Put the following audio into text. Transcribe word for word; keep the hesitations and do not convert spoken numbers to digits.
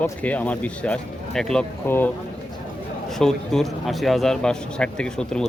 পক্ষে আমার বিশ্বাস এক লক্ষ সত্তর আশি হাজার বা ষাট থেকে সত্তরের মধ্যে।